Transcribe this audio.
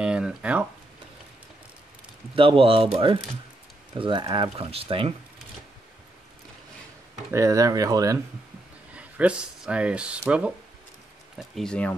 And out. Double elbow, because of that ab crunch thing. Yeah, they don't really hold in. Wrists, I swivel. Easy on.